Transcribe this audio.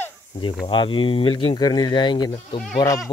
देखो, अभी मिल्किंग करने जाएंगे ना तो बराबर।